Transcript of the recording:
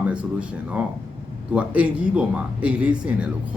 မယ်ဆိုလို့ရှိရင်တော့သူကအိမ်ကြီးပေါ်မှာအိမ်လေးဆင့်တယ်လို့ခေါ်။